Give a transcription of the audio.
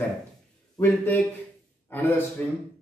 Correct. We'll take another string.